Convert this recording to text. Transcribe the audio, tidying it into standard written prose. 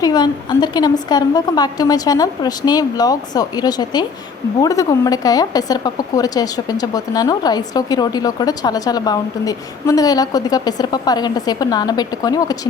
Everyone, అందరికీ నమస్కారం. Welcome back to my channel Prashne vlog. So ఈరోజు అయితే బూడిద గుమ్మడికాయ పెసరపప్పు కూర చేసి చూపించబోతున్నాను. రైస్లోకి రోటీలో కూడా చాలా చాలా బాగుంటుంది. ముందుగా ఇలా కొద్దిగా పెసరపప్పు అరగంట సేపు నానబెట్టుకొని ఒక చిన్న